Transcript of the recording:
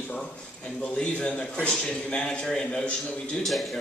And believe in the Christian humanitarian notion that we do take care.